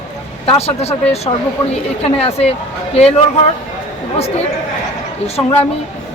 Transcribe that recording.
তার সাথে সাথে সর্বোপরি এখানে আছে কেএলওর ঘর উপস্থিত, এই সংগ্রামী।